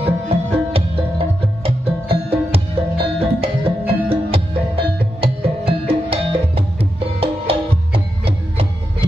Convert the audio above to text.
(no speech)